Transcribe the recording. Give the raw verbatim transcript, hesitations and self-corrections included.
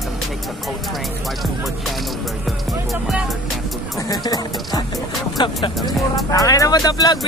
Take the cold train right to a channel where the evil minds are canceled coming from the underground. Akin naman the vlog.